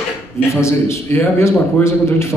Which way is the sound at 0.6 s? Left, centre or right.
Left.